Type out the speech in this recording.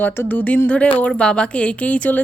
গত দুদিন ধরে ওর বাবাকে এঁকেই চলে।